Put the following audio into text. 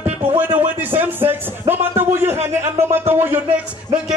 People with the same sex. No matter what you honey and no matter what you next. No.